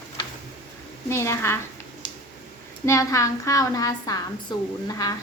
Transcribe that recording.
นี่นะคะ แนวทางเข้านะคะ30นะคะ